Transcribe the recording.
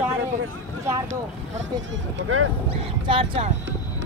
4-1, 4-2, थोड़ा तेज कीजिए। 4-4।